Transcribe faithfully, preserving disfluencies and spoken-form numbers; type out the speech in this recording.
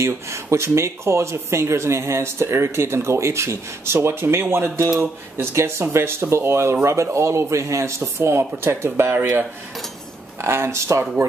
Which may cause your fingers and your hands to irritate and go itchy. So what you may want to do is get some vegetable oil, rub it all over your hands to form a protective barrier, and start working.